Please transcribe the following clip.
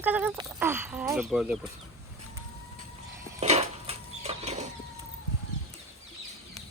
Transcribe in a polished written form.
લે, ભર દે પછી.